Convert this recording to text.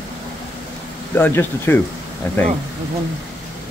Just the two, I think. No, there's one.